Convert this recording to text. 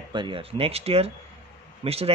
Per year. Next year, Mr.